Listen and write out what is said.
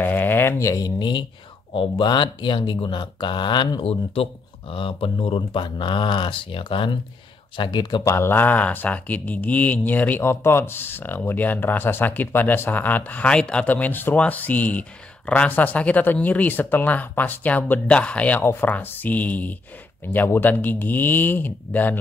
Ya, ini obat yang digunakan untuk penurun panas, ya kan, sakit kepala, sakit gigi, nyeri otot, kemudian rasa sakit pada saat haid atau menstruasi, rasa sakit atau nyeri setelah pasca bedah ya operasi, pencabutan gigi, dan